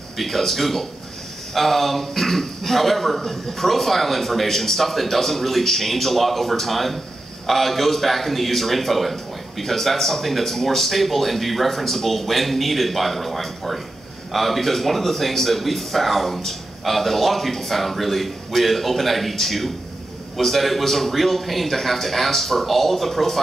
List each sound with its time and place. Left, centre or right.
0.2 s speech: centre